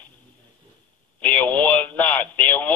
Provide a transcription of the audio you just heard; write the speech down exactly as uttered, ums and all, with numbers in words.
There was not. There